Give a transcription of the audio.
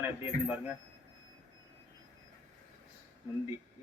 எப்படி இருக்குன்னு பாருங்க. முந்தி.